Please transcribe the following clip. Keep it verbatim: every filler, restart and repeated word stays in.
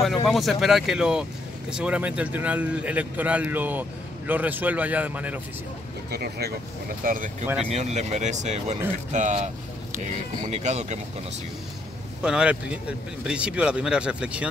Bueno, vamos a esperar que, lo, que seguramente el Tribunal Electoral lo, lo resuelva ya de manera oficial. Doctor Orrego, buenas tardes. ¿Qué Buenas. Opinión le merece, bueno, este eh, comunicado que hemos conocido? Bueno, ahora el, el, en principio la primera reflexión.